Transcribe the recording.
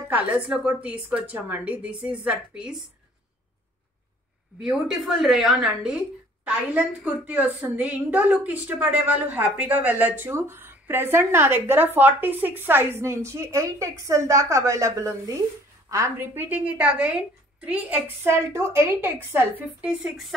Colours లో కూడా తీసుకొచ్చామండి. This is that piece, beautiful rayon అండి. టై లెంత్ కుర్తీ వస్తుంది. ఇండో లుక్ ఇష్టపడే వాళ్ళు హ్యాపీగా వెళ్ళొచ్చు. ప్రెసెంట్ నా దగ్గర 46 సైజ్ నుంచి 8XL దాకా అవైలబుల్ ఉంది. I'm repeating it again, 3XL to 8XL, 56.